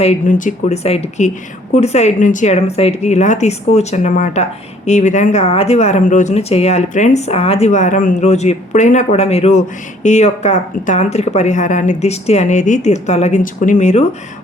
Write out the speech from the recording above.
Side నుంచి కుడి సైడ్కి, కుడి సైడ్ నుంచి ఎడమ సైడ్కి ఇలా తీసుకోవచ్చు అన్నమాట. ఈ విధంగా ఆదివారం రోజున చేయాలి ఫ్రెండ్స్. ఆదివారం రోజు ఎప్పుడైనా కూడా మీరు ఈ యొక్క తాంత్రిక పరిహారాన్ని దిష్టి అనేది తొలగించుకుని మీరు